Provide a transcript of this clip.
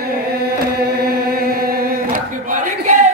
अकबर के।